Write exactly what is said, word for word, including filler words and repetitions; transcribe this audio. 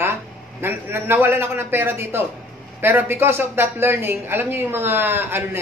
Ha? Na, na, nawalan ako ng pera dito. Pero because of that learning, alam niyo yung mga ano na.